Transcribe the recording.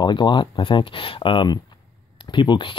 I think. People